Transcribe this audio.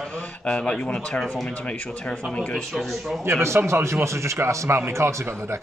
Like you want to terraforming to make sure terraforming goes through. Yeah, but sometimes you've also just got to ask them how many cards they've got in the deck.